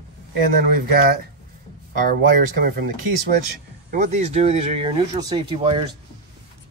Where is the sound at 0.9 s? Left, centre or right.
Right.